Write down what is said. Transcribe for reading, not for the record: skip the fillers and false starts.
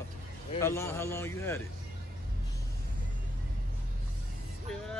How long you had it? Yeah.